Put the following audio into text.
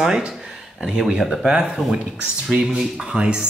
And here we have the bathroom with extremely high